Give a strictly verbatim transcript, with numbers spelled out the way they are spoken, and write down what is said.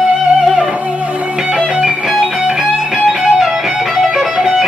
(no speech)